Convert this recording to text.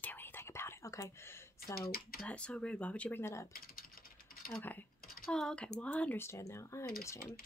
Do anything about it. Okay, so that's so rude. Why would you bring that up? Okay. Oh, okay. Well, I understand now. I understand.